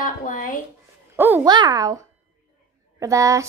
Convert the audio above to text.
That way. Oh, wow. Reverse.